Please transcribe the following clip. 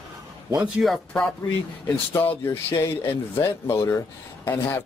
Once you have properly installed your shade and vent motor and have